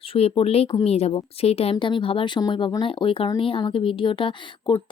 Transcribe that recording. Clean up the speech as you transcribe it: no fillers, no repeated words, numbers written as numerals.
শুয়ে পড়লেই ঘুমিয়ে যাব, সেই টাইমটা আমি ভাবার সময় পাবো না। ওই কারণেই আমাকে ভিডিওটা করতে।